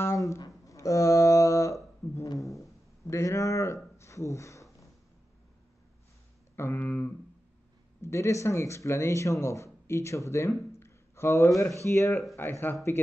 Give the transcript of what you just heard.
And there is an explanation of each of them. However, here I have picked